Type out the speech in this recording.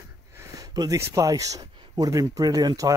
But this place would have been brilliant. I